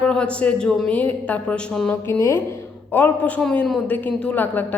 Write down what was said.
হচ্ছে জমি, তারপরে স্বর্ণ কিনে অল্প সময়ের মধ্যে কিন্তু লাখ লাখ টাকা।